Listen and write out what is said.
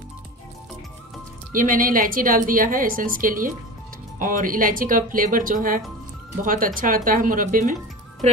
ये मैंने इलायची डाल दिया है एसेंस के लिए, और इलायची का फ्लेवर जो है बहुत अच्छा आता है मुरब्बे में।